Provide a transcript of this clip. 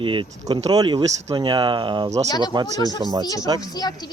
Контроль і висвітлення в засобах Я не говорю, масової що всі, інформації. Так? що всі активісти.